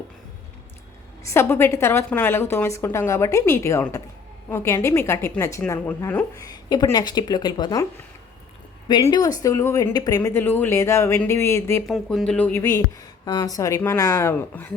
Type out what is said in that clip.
సబ్బు పెట్టి తర్వాత మనం ఎలాగో తోమేసుకుంటాం కాబట్టి నీట్గా ఉంటుంది. ఓకే అండి, మీకు ఆ టిప్ నచ్చింది అనుకుంటున్నాను. ఇప్పుడు నెక్స్ట్ టిప్లోకి వెళ్ళిపోదాం. వెండి వస్తువులు, వెండి ప్రమిదలు లేదా వెండి దీపం కుందులు ఇవి మన.